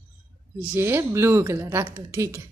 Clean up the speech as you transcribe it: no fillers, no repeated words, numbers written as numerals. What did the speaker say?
ये blue colour रख दो, ठीक है।